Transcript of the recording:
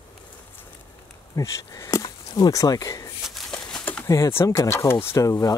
Which looks like they had some kind of coal stove out